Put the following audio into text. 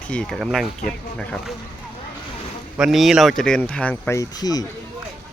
ที่กำลังเก็บนะครับ วันนี้เราจะเดินทางไปที่